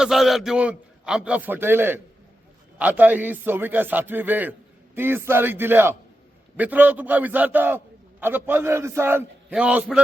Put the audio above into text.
50,000 दिवन आमकां फटयले. आता ही सवी काय सातवी वेळ, 30 तारीख दिल्या. मित्र, तुमकां विचारता, आतां 15 दिसान हे हॉस्पिटल.